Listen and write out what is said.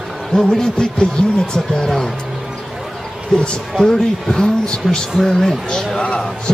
Well, what do you think the units of that are? It's 30 pounds per square inch.